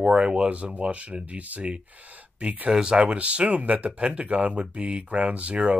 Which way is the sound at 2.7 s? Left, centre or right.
Centre.